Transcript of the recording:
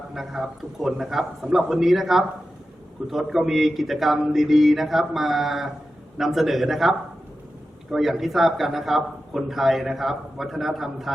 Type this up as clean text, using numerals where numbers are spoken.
นะครับ ทุกคนนะครับสำหรับวันนี้นะครับ คุณทศก็มีกิจกรรมดีๆนะครับ มานำเสนอนะครับ ก็อย่างที่ทราบกันนะครับ คนไทยนะครับ วัฒนธรรมไทย